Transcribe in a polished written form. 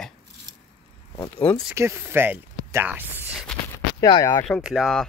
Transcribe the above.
Und uns gefällt das. Ja, ja, schon klar.